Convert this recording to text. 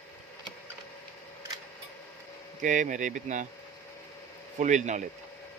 Okay, may rivet na. Full weld na ulit.